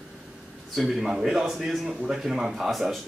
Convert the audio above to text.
Sollen wir die manuell auslesen oder können wir einen Parser?